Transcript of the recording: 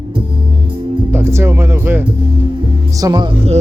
Так, це у мене вже сама.